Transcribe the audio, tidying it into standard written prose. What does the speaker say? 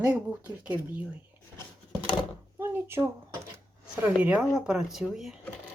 У них був тільки білий. Ну нічого, провіряла, працює.